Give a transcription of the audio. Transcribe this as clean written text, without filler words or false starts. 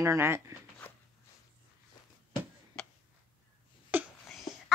Internet.